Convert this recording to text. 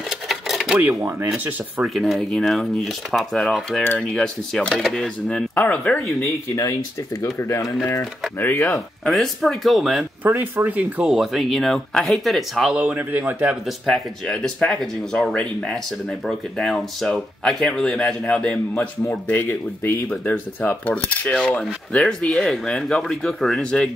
What do you want, man? It's just a freaking egg, you know, and you just pop that off there, and you guys can see how big it is. And then, I don't know, very unique, you know, you can stick the Gooker down in there. There you go. I mean, this is pretty cool, man. Pretty freaking cool. I think, you know, I hate that it's hollow and everything like that, but this packaging was already massive, and they broke it down, so I can't really imagine how damn much more big it would be, but there's the top part of the shell, and there's the egg, man. Gobbledy Gooker in his egg.